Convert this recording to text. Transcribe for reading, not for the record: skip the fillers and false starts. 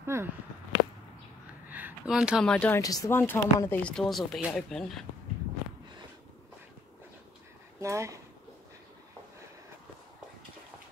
Well, the one time I don't is the one time one of these doors will be open. No?